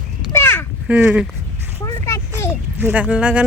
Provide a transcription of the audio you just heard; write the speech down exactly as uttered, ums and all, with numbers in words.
হুম, ধান লাগানো।